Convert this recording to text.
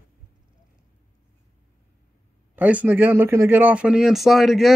Tyson again looking to get off on the inside again.